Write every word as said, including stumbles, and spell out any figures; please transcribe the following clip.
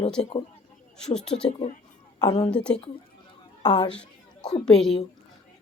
থেকো, সুস্থ থেকো, আনন্দে থেকো, আর খুব বেরিও।